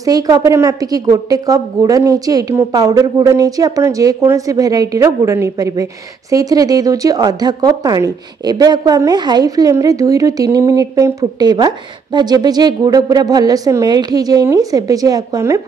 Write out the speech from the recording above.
ସେଇ କପ୍ରେ ମାପିକି ଗୋଟେ କପ୍ ଗୁଡ଼ ନେଇଛି। ଏଇଠି ମୁଁ ପାଉଡ଼ର ଗୁଡ଼ ନେଇଛି, ଆପଣ ଯେକୌଣସି ଭେରାଇଟିର ଗୁଡ଼ ନେଇପାରିବେ। ସେଇଥିରେ ଦେଇଦେଉଛି ଅଧା କପ୍ ପାଣି। ଏବେ ଆକୁ ଆମେ ହାଇ ଫ୍ଲେମ୍ରେ 2ରୁ 3 ମିନିଟ୍ ପାଇଁ ଫୁଟେଇବା, ବା ଯେବେ ଯାଏ ଗୁଡ଼ ପୁରା ଭଲସେ ମେଲ୍ଟ ହେଇଯାଇନି ସେବେ ଯାଏ ଆକୁ ଆମେ।